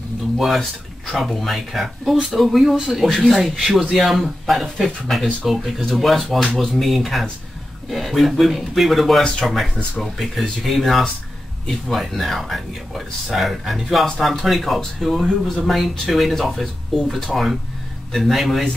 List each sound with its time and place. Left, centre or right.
1.1 s speech: centre
15.2 s speech: centre
15.6 s speech: centre